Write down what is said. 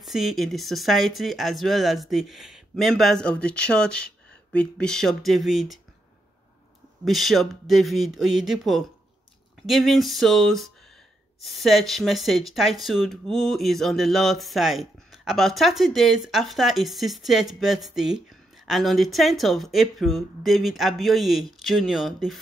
In the society as well as the members of the church, with Bishop David Oyedepo giving Souls Search message titled "Who is on the Lord's Side?" About 30 days after his 60th birthday, and on the 10th of April, David Abioye Jr., the